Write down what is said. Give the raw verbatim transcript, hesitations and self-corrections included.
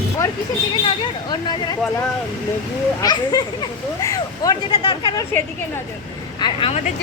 ওর কিসের দিকে নজর? ওর নজর আছে কলা, লেবু, আপেল, ছোট ছোট। ওর যেটা দরকার ওর সেদিকে নজর। আর আমাদের।